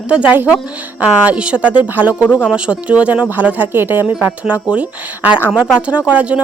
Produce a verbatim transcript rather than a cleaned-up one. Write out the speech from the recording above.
তো যাই হোক, ঈশ্বর তাদের ভালো করুক, আমার শত্রুও যেন ভালো থাকে, এটাই আমি প্রার্থনা করি। আর আমার প্রার্থনা করার জন্য।